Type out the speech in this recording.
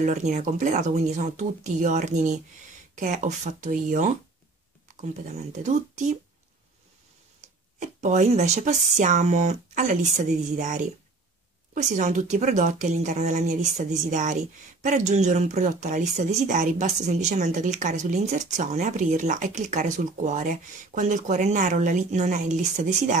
L'ordine completato, quindi sono tutti gli ordini che ho fatto io, completamente tutti. E poi invece passiamo alla lista dei desideri. Questi sono tutti i prodotti all'interno della mia lista desideri. Per aggiungere un prodotto alla lista desideri basta semplicemente cliccare sull'inserzione, aprirla e cliccare sul cuore. Quando il cuore è nero non è in lista desideri.